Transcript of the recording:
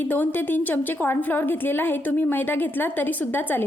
2 ते 3 चमचे कॉर्नफ्लॉवर घेतलेला आहे. तुम्ही मैदा घेतला तरी सुद्धा चालेल.